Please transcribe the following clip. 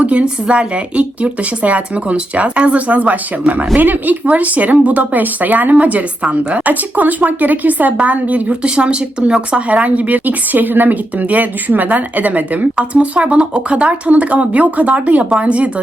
Bugün sizlerle ilk yurt dışı seyahatimi konuşacağız. Hazırsanız başlayalım hemen. Benim ilk varış yerim Budapeşte, yani Macaristan'dı. Açık konuşmak gerekirse ben bir yurt dışına mı çıktım yoksa herhangi bir X şehrine mi gittim diye düşünmeden edemedim. Atmosfer bana o kadar tanıdık ama bir o kadar da yabancıydı.